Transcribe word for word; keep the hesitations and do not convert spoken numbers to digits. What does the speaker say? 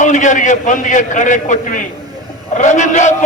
ದಾವಣಗೆರೆಗೆ ಬಂದ್ಗೆ ಕರೆ ಕೊಟ್ವಿ. ರವೀಂದ್ರನಾಥ್.